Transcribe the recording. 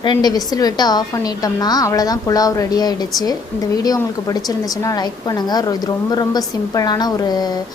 2 whistle விட்டு of பண்ணிட்டோம்னா அவ்வளோதான், புலாவ் ரெடி ஆகிடுச்சு. இந்த வீடியோ உங்களுக்கு பிடிச்சிருந்துச்சுன்னா லைக் பண்ணுங்கள். இது ரொம்ப ரொம்ப சிம்பிளான ஒரு